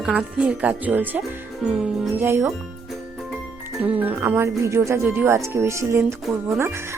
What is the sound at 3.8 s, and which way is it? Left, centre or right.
Speech, right.